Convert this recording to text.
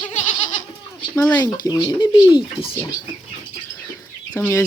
Маленькі мої, не бійтеся. Там я.